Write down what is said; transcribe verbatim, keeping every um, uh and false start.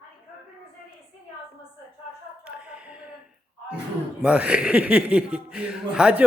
Hani köprünün üzerine isim yazması, çarşaf çarşaf bunların Bak. Hacı.